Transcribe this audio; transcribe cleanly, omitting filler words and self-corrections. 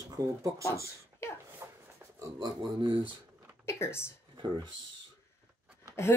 Called Boxes. Yeah. And that one is Icarus. Icarus. Who